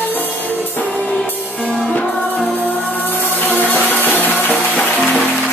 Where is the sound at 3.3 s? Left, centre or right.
Left.